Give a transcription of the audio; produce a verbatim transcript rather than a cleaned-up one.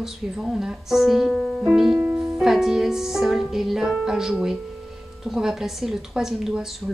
Suivant, on a Si, Mi, Fa dièse, Sol et La à jouer. Donc on va placer le troisième doigt sur